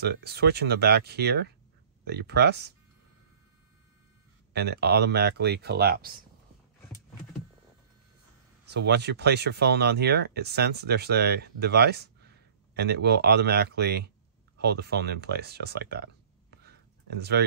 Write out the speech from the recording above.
The switch in the back here that you press, and it automatically collapses. So once you place your phone on here, it senses there's a device and it will automatically hold the phone in place just like that. And it's very